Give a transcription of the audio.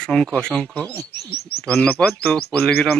অসংখ্য অসংখ্য ধন্যবাদ। তো পল্লীগ্রাম।